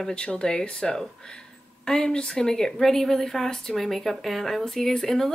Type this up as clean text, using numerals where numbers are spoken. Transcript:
Of a chill day, so I am just gonna get ready really fast, do my makeup, and I will see you guys in a little.